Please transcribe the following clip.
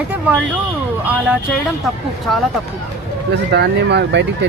అయితే వాళ్ళు అలా చేయడం తప్పు, చాలా తప్పు. ప్లస్ దాన్ని మనకు బయటికి.